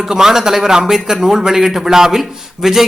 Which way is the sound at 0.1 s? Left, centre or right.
Centre.